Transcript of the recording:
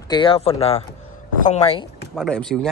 Cái phần khoang máy, bác đợi em xíu nhá.